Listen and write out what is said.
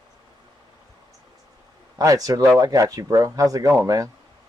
All right, Sir Love, I got you, bro. How's it going, man?